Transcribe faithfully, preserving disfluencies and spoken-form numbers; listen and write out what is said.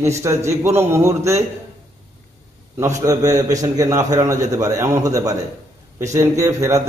জিনিসটা যে কোনো মুহূর্তে নষ্ট, পেশেন্টকে না ফেরানো যেতে পারে, এমন হতে পারে। পেশেন্টকে ফেরাতে।